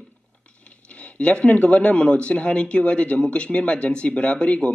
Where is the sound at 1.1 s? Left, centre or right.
Left.